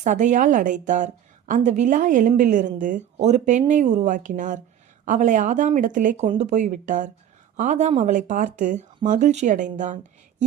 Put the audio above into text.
சதையால் அடைத்தார். அந்த விலா எலும்பிலிருந்து ஒரு பெண்ணை உருவாக்கினார். அவளை ஆதாமிடத்திலே கொண்டு போய் விட்டார். ஆதாம் அவளை பார்த்து மகிழ்ச்சி அடைந்தான்.